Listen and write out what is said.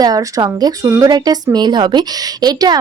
দেওয়ার সঙ্গে সুন্দর একটা স্মেল হবে। এটা।